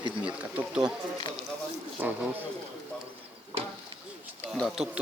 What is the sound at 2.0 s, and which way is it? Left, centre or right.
Speech, right.